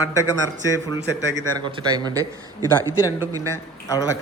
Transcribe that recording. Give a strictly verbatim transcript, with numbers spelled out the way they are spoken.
മട്ടൊക്കെ നിറച്ച് ഫുൾ സെറ്റാക്കി തരാൻ കുറച്ച് ടൈമുണ്ട്. ഇതാ, ഇത് രണ്ടും പിന്നെ അവിടെ.